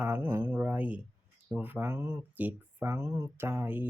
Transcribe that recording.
ไร ฝังจิตฝังใจ